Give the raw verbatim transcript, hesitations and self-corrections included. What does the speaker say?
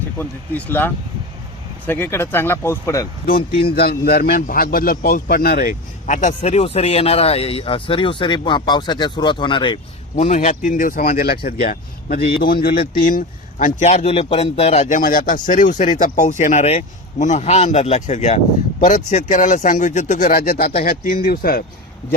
एकोणतीसला सगळीकडे चांगला पाऊस पडेल. दोन तीन दरम्यान भाग बदलत पाऊस पडणार आहे. आता सरी उसरी येणार, सरी उसरी पावसाच्या सुरुवात होणार आहे, म्हणून ह्या तीन दिवसामध्ये लक्षात घ्या. म्हणजे दोन जुलै, तीन आणि चार जुलैपर्यंत राज्यामध्ये आता सरी उसरीचा पाऊस येणार आहे, म्हणून हा अंदाज लक्षात घ्या. परत शेतकऱ्याला सांगू इच्छितो की राज्यात आता ह्या तीन दिवसात.